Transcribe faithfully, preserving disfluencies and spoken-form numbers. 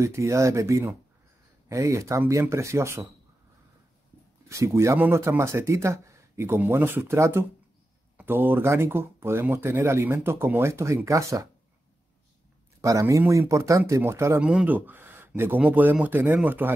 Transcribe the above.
Productividad de pepino. Ey, están bien preciosos. Si cuidamos nuestras macetitas y con buenos sustratos, todo orgánico, podemos tener alimentos como estos en casa. Para mí es muy importante mostrar al mundo de cómo podemos tener nuestros